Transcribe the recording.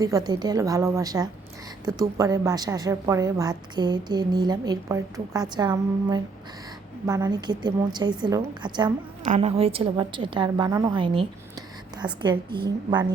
কথা, এটা হলো ভালোবাসা। তো দুপুরে বাসা আসার পরে ভাত খেয়ে টেয়ে নিলাম। এরপর একটু কাঁচা আমের বানানি খেতে মন চাইছিল, কাঁচা আম আনা হয়েছিল, বাট এটা আর বানানো হয়নি। তো আজকে আর কি বানিয়ে।